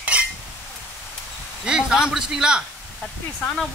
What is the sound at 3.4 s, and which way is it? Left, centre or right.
Speech, centre.